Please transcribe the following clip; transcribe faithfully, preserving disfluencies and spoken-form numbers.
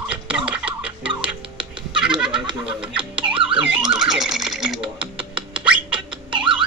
呢個就係叫我今次我呢個。